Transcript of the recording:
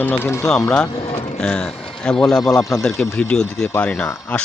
জন্য কিন্তু আমরা অ্যাভেলেবল আপনাদেরকে ভিডিও দিতে পারি না।